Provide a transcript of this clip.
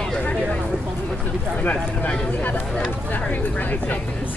I'm not gonna.